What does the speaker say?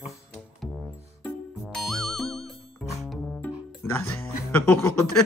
なんで怒って。